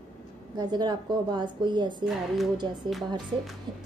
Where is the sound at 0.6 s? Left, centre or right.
Centre.